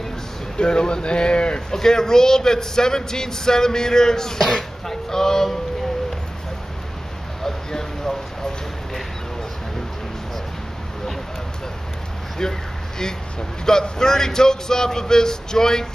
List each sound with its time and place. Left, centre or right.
0.6 s speech: left
1.7 s a man's voice: centre
4.4 s speech: centre
7.4 s a sound: centre
13.7 s a man's voice: left